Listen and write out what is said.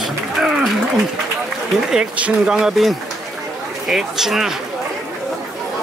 In Action gegangen bin. Action.